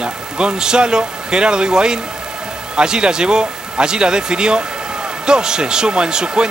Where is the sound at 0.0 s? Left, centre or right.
Right.